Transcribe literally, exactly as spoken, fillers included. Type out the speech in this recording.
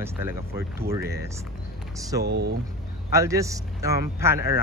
Talaga for tourists. So, I'll just um, pan around.